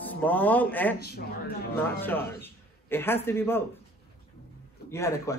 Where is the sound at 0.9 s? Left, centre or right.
Left.